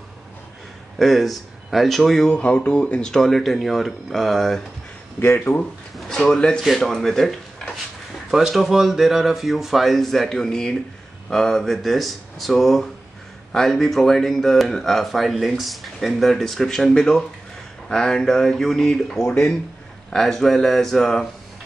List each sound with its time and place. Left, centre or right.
0.9 s speech: centre
2.2 s speech: left; by 4.6 s centre
5.2 s speech: left
5.9 s speech: centre
6.6 s speech: centre